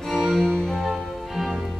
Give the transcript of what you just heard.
(no speech)